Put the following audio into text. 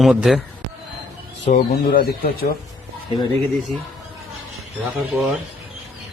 মধ্যে। সো বন্ধুরা, দেখতে পাচ্ছ, এবার রেখে দিয়েছি। রাখার পর।